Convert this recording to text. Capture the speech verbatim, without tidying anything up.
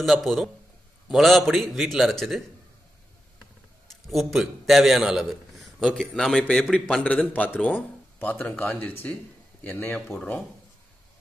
இருந்தால் போதும். மிளகா பொடி வீட்டில் அரைச்சது, உப்பு தேவையான அளவு. ஓகே, நாம் இப்போ எப்படி பண்ணுறதுன்னு பார்த்துருவோம். பாத்திரம் காஞ்சிருச்சு, எண்ணெயாக போடுறோம்.